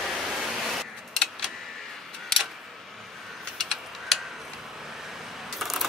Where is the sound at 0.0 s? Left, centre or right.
Centre.